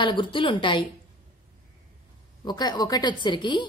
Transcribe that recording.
గుర్తులు ఉంటాయి. ఒకటి వచ్చేసరికి.